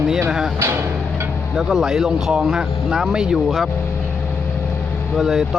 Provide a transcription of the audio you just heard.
นี้นะฮะ แล้วก็ไหลลงคลองฮะ น้ำไม่อยู่ครับ ก็เลยต้อง